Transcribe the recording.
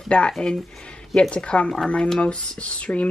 That and Yet to Come are my most streamed.